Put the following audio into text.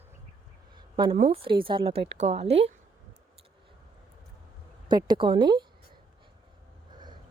మనము ఫ్రీజర్లో పెట్టుకోవాలి. పెట్టుకొని.